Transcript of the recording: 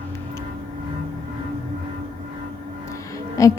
এক।